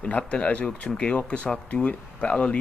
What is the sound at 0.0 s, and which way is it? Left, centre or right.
Speech, left.